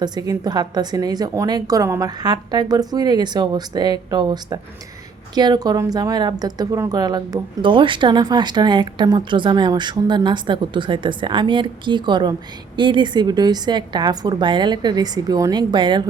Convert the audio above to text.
কিন্তু হাততাছি না। এই যে অনেক গরম, আমার হাতটা একবার পুড়ে গেছে অবস্থা, একটা অবস্থা। কি আর গরম, জামাইয়ের আবদার তো পূরণ করা লাগবো। 10টা না 5টা না একটা মাত্র জামাই আমার সন্ধ্যার নাস্তা করতে চাইতেছে, আমি আর কি করম। এই রেসিপিটা হচ্ছে একটা আফুর ভাইরাল একটা রেসিপি, অনেক ভাইরাল।